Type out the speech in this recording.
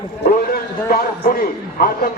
Golden star Pune हा संघ.